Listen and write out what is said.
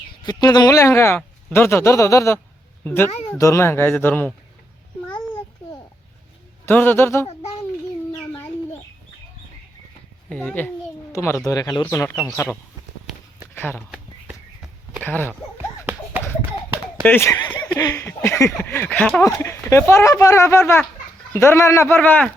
পিটনে তো মুলে হাঙ্গা। ধর ধর ধর ধর ধর ধর ধর্ম হাঙ্গা, এই যে ধর্ম। ধর ধর ধর ধর। এই তোমার ধরে খালি উর্পে নটকাম। খারো খারো খারো, এই খারো। এ পরবা পরবা পরবা, ধর মার না পরবা।